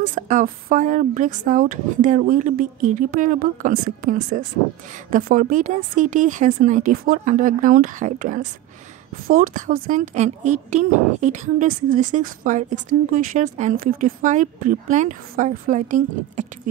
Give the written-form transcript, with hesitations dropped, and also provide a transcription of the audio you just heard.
A fire breaks out, there will be irreparable consequences. The Forbidden City has 94 underground hydrants, 4,018,866 fire extinguishers and 55 pre-planned firefighting activities.